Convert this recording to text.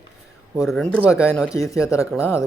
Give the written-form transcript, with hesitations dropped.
ஒரு 2 ரூபாய் காயினை வச்சு ஈஸியாக திறக்கலாம். அது.